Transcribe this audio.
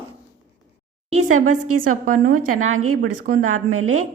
ಈ ಸಬ್ಬಸಿಗೆ ಸೊಪ್ಪನ್ನು ಚೆನ್ನಾಗಿ ಬಿಡಿಸ್ಕೊಂಡಾದ್ಮೇಲೆ.